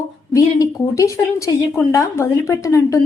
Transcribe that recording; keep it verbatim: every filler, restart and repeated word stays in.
వీరిని కోటీశ్వరులను చెయ్యకుండా వదిలిపెట్టనంటుంది.